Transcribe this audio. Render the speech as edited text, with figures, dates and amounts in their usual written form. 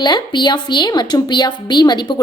P of ஏ மற்றும் P of B மதிப்பு.